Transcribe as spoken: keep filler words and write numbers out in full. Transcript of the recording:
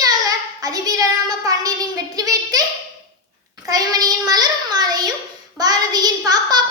அதிவீரராம பாண்டியனின் வெற்றி வேட்கை, கவிமணியின் மலரும் மாலையும், பாரதியின் பாப்பா.